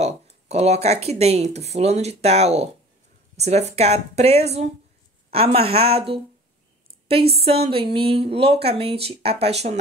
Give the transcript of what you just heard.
Ó, colocar aqui dentro, fulano de tal, ó. Você vai ficar preso, amarrado, pensando em mim, loucamente apaixonado.